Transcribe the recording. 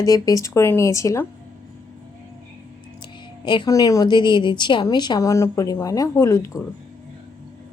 দিয়ে পেস্ট করে নিয়েছিলাম। এখন এর মধ্যে দিয়ে দিচ্ছি আমি সামান্য পরিমাণে হলুদ গুঁড়ো।